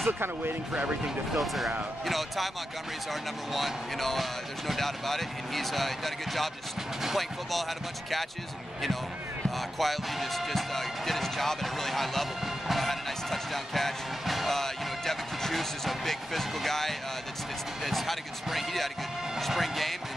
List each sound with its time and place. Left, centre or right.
0.0 s speech: right
1.4 s speech: centre
9.6 s speech: centre